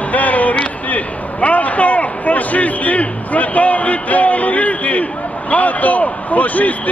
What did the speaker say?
Терористи! НАТО, фашисти! Световни терористи! НАТО, фашисти!